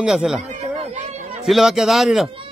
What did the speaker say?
Póngasela. Sí le va a quedar, mira.